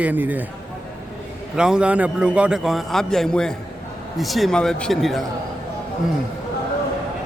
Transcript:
နေတယ်။ရောင်းသားနဲ့ပလုံကောက်တဲ့ကောင်အားပြိုင်ပွဲဒီရှေ့မှာပဲဖြစ်နေတာ။อืม။